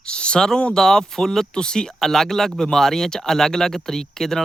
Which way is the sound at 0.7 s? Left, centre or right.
Centre.